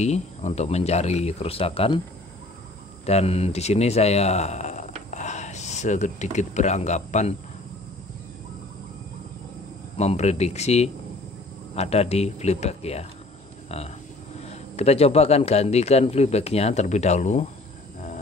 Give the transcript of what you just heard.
Untuk mencari kerusakan. Dan di sini saya sedikit beranggapan memprediksi ada di flyback ya. Nah, kita coba akan gantikan flybacknya terlebih dahulu.